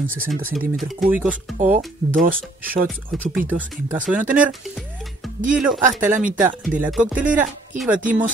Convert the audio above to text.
60 centímetros cúbicos o 2 shots o chupitos en caso de no tener. Hielo hasta la mitad de la coctelera y batimos.